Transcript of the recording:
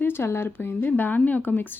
చల్లారిపోయింది. దాన్ని ఒక మిక్సీ